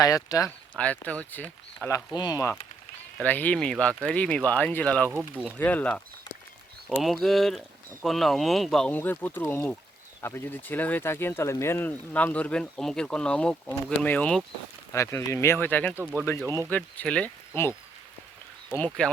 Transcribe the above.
আয়াতটা হচ্ছে আল্লাহুম্মা রাহিমি বা করিমি বা আঞ্জিল আল্লাহ হুব্বু, হে আল্লাহ, অমুকের কন্যা অমুক বা অমুকের পুত্র অমুক। আপনি যদি ছেলে হয়ে থাকেন তাহলে মেয়ের নাম ধরবেন, অমুকের কন্যা অমুক, অমুকের মেয়ে অমুক। আর আপনি যদি মেয়ে হয়ে থাকেন তো বলবেন যে অমুকের ছেলে অমুক, অমুককে।